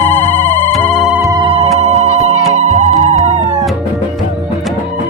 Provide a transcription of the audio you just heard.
(no speech)